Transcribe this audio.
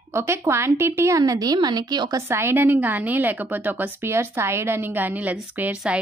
Okay, quantity అన్నది మనకి ఒక సైడ్ అని కానీ, లేకపోతే ఒక స్పియర్ సైడ్ అని కానీ, లేదా స్క్వేర్ సైడ్.